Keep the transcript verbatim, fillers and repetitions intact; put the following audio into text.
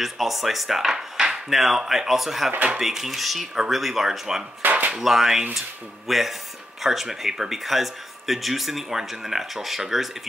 All sliced up. Now, I also have a baking sheet, a really large one, lined with parchment paper because the juice in the orange and the natural sugars, if